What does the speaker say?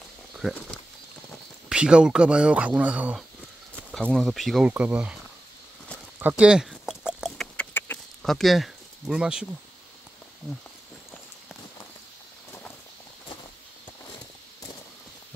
그래. 비가 올까봐요. 가고 나서 비가 올까봐. 갈게. 갈게. 물 마시고. 응.